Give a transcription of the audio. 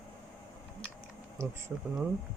অংশগ্রহণ।